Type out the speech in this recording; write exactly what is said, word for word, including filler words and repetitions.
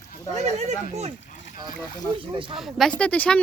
বাস্তা তো সামনে।